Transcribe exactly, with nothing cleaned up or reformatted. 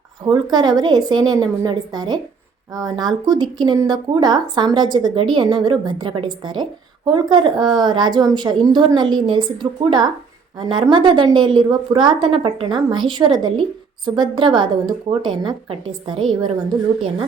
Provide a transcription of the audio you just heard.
ಹೋಳ್ಕರ್ ಅವರೇ ಸೇನೆಯನ್ನು ಮುನ್ನಡೆಸ್ತಾರೆ. ನಾಲ್ಕು ದಿಕ್ಕಿನಿಂದ ಕೂಡ ಸಾಮ್ರಾಜ್ಯದ ಗಡಿಯನ್ನು ಇವರು ಭದ್ರಪಡಿಸ್ತಾರೆ. ಹೋಳ್ಕರ್ ರಾಜವಂಶ ಇಂದೋರ್ನಲ್ಲಿ ನೆಲೆಸಿದ್ರೂ ಕೂಡ ನರ್ಮದಾ ದಂಡೆಯಲ್ಲಿರುವ ಪುರಾತನ ಪಟ್ಟಣ ಮಹೇಶ್ವರದಲ್ಲಿ ಸುಭದ್ರವಾದ ಒಂದು ಕೋಟೆಯನ್ನು ಕಟ್ಟಿಸ್ತಾರೆ ಇವರ ಒಂದು ಲೂಟಿಯನ್ನು.